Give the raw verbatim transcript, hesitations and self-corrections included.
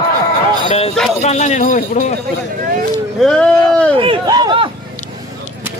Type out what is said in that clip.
నేను ఇప్పుడు.